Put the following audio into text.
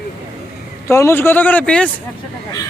তরমুজ কত করে পিস?